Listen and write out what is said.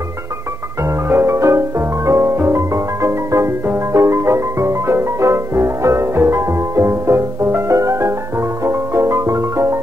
(no speech)